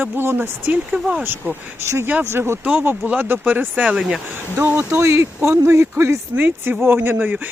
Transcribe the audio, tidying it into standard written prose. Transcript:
Було настільки важко, що я вже готова була до переселення, до тої конної колісниці вогняної.